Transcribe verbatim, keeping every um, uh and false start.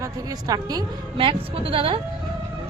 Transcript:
থেকে starting, max কত দাদা?